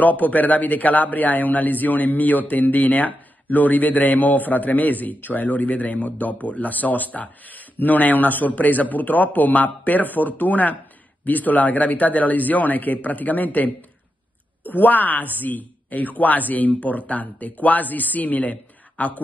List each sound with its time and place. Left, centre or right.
0.0 s a man's voice: left